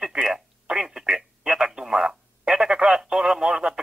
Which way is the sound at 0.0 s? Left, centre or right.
Centre.